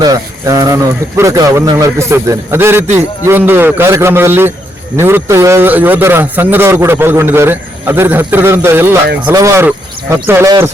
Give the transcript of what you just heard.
ನಾನು ಹೃತ್ಪೂರ್ವಕ ವಂದನೆಗಳನ್ನು ಅರ್ಪಿಸ್ತಾ ಇದ್ದೇನೆ. ಅದೇ ರೀತಿ ಈ ಒಂದು ಕಾರ್ಯಕ್ರಮದಲ್ಲಿ ನಿವೃತ್ತ ಯೋಧರ ಸಂಘದವರು ಕೂಡ ಪಾಲ್ಗೊಂಡಿದ್ದಾರೆ. ಅದೇ ರೀತಿ ಹತ್ತಿರದಂತಹ ಎಲ್ಲ ಹಲವಾರು 10 ಹಲವಾರು.